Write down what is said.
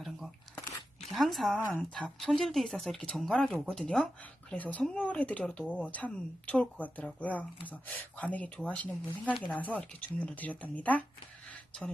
다른 거. 이렇게 항상 다 손질돼 있어서 이렇게 정갈하게 오거든요. 그래서 선물해드려도 참 좋을 것 같더라고요. 그래서 과메기 좋아하시는 분 생각이 나서 이렇게 주문을 드렸답니다. 저는.